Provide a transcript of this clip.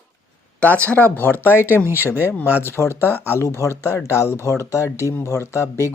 তাছাড়া ভর্তা আইটেম হিসেবে মাছ ভর্তা, আলু ভর্তা, ডাল ভর্তা, ডিম ভর্তা, বেগুন।